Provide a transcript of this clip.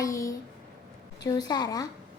చూసారా?